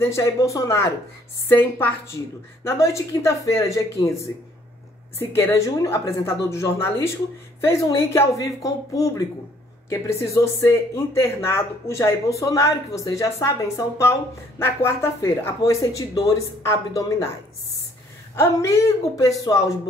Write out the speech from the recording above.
Jair Bolsonaro, sem partido. Na noite de quinta-feira, dia 15, Sikêra Júnior, apresentador do Jornalístico, fez um link ao vivo com o público, que precisou ser internado o Jair Bolsonaro, que vocês já sabem, em São Paulo, na quarta-feira, após sentir dores abdominais. Amigo pessoal de